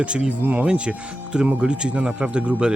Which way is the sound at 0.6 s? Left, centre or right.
Centre.